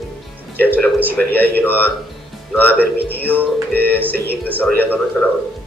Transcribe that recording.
ha hecho la municipalidad y que nos ha permitido seguir desarrollando nuestra labor.